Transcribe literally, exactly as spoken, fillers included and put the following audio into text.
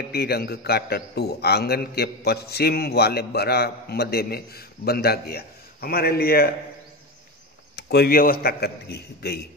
रंग का टट्टू आंगन के पश्चिम वाले बरामदे में बंधा गया। हमारे लिए कोई व्यवस्था कर दी गई।